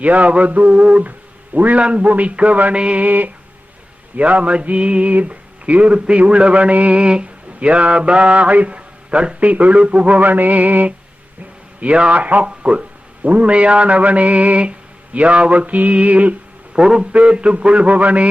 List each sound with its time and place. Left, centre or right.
0.0 s mantra: right
0.8 s a man's voice: right
1.5 s a sound: right
1.8 s a man's voice: right
2.0 s mantra: right
5.1 s a sound: right
9.4 s mantra: right
9.8 s a sound: right
11.8 s mantra: right
16.7 s a man's voice: right
17.2 s mantra: right